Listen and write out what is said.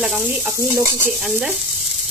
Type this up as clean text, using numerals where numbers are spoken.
लगाऊंगी अपनी लौकी के अंदर।